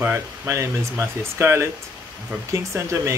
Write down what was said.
Park. My name is Matthew Scarlett. I'm from Kingston, Jamaica.